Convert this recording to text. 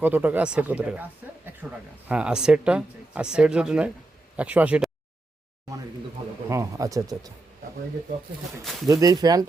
কত টাকা, সেট কত টাকা? আছে 100 টাকা। হ্যাঁ, আর সেটটা, আর সেট যদি নেয় 180 টাকা। মানের কিন্তু ভালো। হ্যাঁ, আচ্ছা আচ্ছা আচ্ছা। তারপরে এই যে টপসের সাথে যদি এই প্যান্ট।